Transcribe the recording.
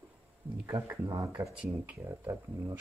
Не как на картинке, а так немножко.